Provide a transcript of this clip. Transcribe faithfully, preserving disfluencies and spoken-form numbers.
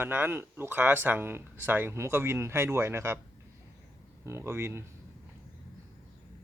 นั้นลูกค้าสั่งใส่หูกระวินให้ด้วยนะครับ หูกระวิน